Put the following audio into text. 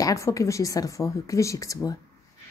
يعرفوا كيفاش يصرفوه وكيفاش يكتبوه.